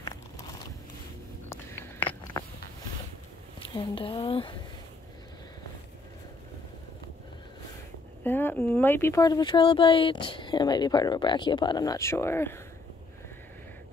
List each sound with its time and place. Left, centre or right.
1.5 s a sound: centre
3.7 s speech: centre
8.2 s speech: centre